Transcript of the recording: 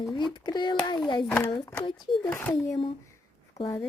Відкрила, я зняла скотч і достаємо вкладиш.